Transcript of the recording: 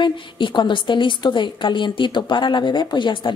Y cuando esté listo de calientito para la bebé, pues ya está.